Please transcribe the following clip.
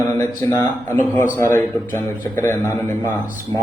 ನನ್ನ ನೆಚ್ಚಿನ ಅನುಭವ ಸಾರ ಯೂಟ್ಯೂಬ್ ಚಾನಲ್ ವೀಕ್ಷಕರೇ, ನಾನು ನಿಮ್ಮ ಸ್ಮಾರ್ಟ್.